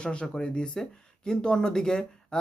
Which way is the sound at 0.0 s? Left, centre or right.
Left.